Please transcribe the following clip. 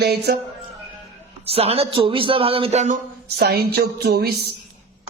लिहायचं. 6नं 24ला भागा मित्रांनो, साईन चौक 24.